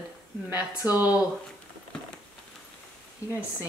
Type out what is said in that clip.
Metal. You guys see?